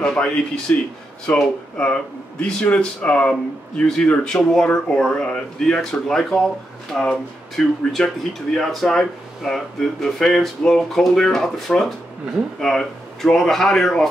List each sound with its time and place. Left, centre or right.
0.0 s speech: centre